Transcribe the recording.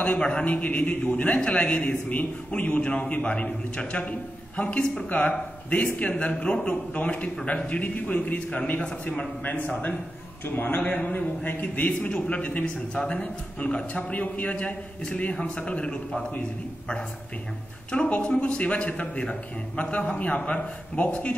आगे बढ़ाने के लिए जो योजनाएं चलाई गई देश में, उन योजनाओं के बारे में हमने चर्चा की। हम किस प्रकार देश के अंदर gross domestic product GDP को इंक्रीज करने का सबसे मेन साधन जो माना गया हमने वो है कि देश में जो उपलब्ध जितने भी संसाधन हैं उनका अच्छा प्रयोग किया जाए, इसलिए हम सकल घरेलू उत्पाद को इजीली बढ़ा सकते हैं। चलो बॉक्स में कुछ सेवा क्षेत्र दे रखे हैं, मतलब हम यहाँ पर बॉक्स की।